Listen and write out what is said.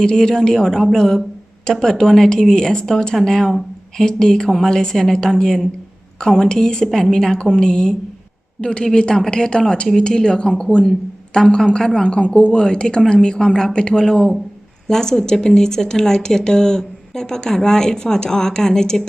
ซีรีส์เรื่อง The Oath of Love จะเปิดตัวในทีวี Astro Channel HD ของมาเลเซียในตอนเย็น ของวันที่ 28 มีนาคมนี้ ดูทีวีต่างประเทศตลอดชีวิตที่เหลือของคุณ ตามความคาดหวังของกู้เวยที่กำลังมีความรักไปทั่วโลก ล่าสุด Japanese Satellite Theater ได้ประกาศว่า S4 จะออกอากาศในเจ